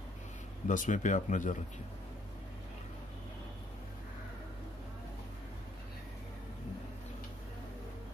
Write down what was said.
10वें पे आप नज़र रखिए।